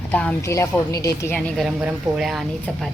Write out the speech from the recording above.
आता आमटीला फोडणी देते आणि गरम गरम पोळ्या आणि चपाती.